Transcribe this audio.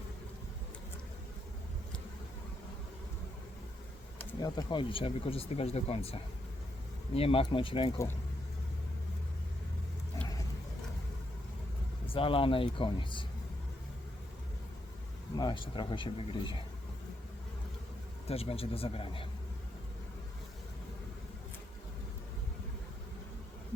I o to chodzi, trzeba wykorzystywać do końca. Nie machnąć ręką. Zalane i koniec. No jeszcze trochę się wygryzie. Też będzie do zebrania.